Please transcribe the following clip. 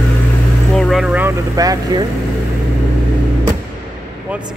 We'll run around to the back here. Once